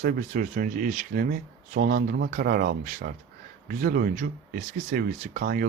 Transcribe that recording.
Bir süre önce ilişkilerini sonlandırma kararı almışlardı. Güzel oyuncu eski sevgilisi Kaan.